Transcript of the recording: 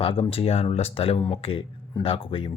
പാകം ചെയ്യാനുള്ള സ്ഥലവുമൊക്കെ ഉണ്ടാക്കുകയും.